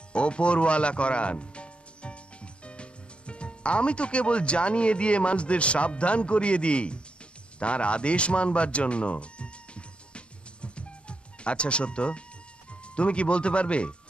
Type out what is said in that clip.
ওপরওয়ালা করান। আমি তো কেবল জানিয়ে দিয়ে মানুষদের সাবধান করিয়ে দিই তার আদেশ মানবার জন্য। আচ্ছা সত্য, তুমি কি বলতে পারবে?